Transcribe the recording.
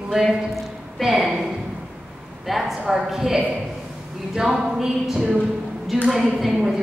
Lift, bend. That's our kick. You don't need to do anything with your